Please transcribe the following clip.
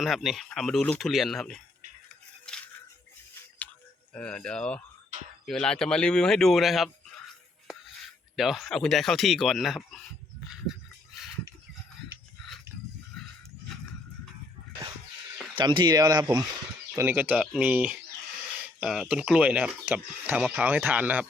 นะครับนี่พามาดูลูกทุเรียนนะครับนี่ เดี๋ยว มีเวลาจะมารีวิวให้ดูนะครับ เดี๋ยวเอาคุณยายเข้าที่ก่อนนะครับ จำที่แล้วนะครับ ผมตอนนี้ก็จะมี ต้นกล้วยนะครับ กับทางมะพร้าวให้ทานนะครับ